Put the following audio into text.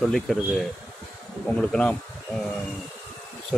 சொல்லிக்கிறது உங்களுக்கெல்லாம்.